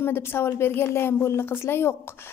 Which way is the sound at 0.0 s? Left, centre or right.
Left.